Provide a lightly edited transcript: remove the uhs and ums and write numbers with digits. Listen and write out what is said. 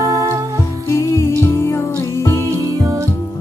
Y.